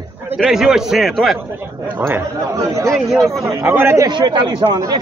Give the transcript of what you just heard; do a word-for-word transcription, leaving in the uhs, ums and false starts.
três mil e oitocentos, olha. Olha. Agora deixa eu tá lisando.